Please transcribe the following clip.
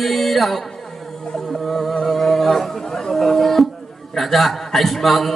Rao. Raja haisimang.